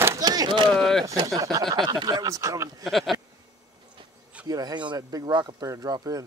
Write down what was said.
Bye. That was coming. You gotta hang on that big rock up there and drop in.